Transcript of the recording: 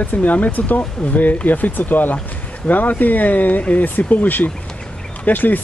בעצם יאמץ אותו ויפיץ אותו הלאה. ואמרתי סיפור אישי. יש לי.